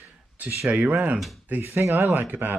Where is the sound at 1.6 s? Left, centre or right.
Right.